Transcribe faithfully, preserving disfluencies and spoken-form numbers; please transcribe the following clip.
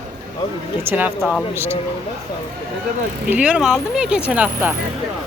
Geçen hafta almıştım. Biliyorum, aldım ya geçen hafta.